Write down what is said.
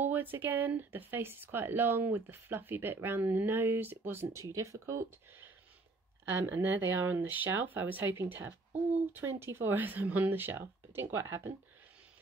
Forwards again, the face is quite long with the fluffy bit round the nose. It wasn't too difficult. And there they are on the shelf. I was hoping to have all 24 of them on the shelf, but it didn't quite happen.